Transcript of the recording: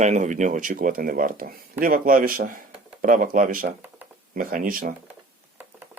Від нього очікувати не варто. Ліва клавіша, права клавіша, механічна.